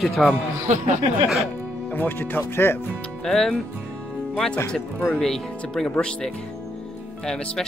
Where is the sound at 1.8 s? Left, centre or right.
Left.